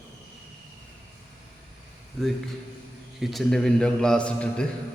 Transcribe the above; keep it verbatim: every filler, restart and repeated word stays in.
ഇത് കിച്ചന്റെ window glass ഇട്ടിട്ട്.